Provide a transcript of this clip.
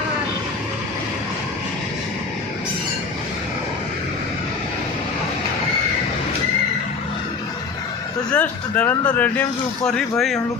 तो just Devendra radium के ऊपर ही भाई हम लोग।